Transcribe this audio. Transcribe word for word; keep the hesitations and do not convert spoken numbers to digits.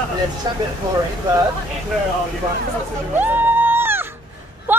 It's a bit boring, but where are you?